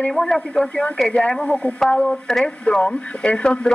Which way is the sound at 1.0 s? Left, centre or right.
Left.